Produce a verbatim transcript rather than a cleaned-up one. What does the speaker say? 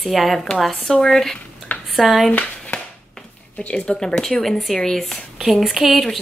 See, I have Glass Sword signed, which is book number two in the series. King's Cage, which